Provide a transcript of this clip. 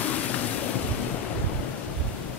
(no speech)